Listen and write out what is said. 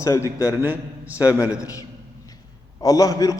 Sevdiklerini sevmelidir. Allah bir